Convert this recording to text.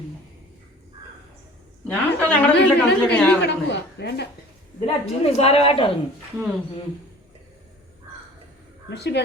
ഞാൻ ഞങ്ങളുടെ വീട്ടിലെ കിണറ്റിലൊക്കെ ഞാൻ ഇറങ്ങുന്നത്. കിടക്കുവാ. വേണ്ട. ഇതിലച്ഛൻ നിസാരമായിട്ട് ഇറങ്ങും. പക്ഷെ.